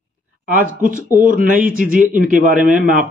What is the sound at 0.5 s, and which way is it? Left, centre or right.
Speech, right.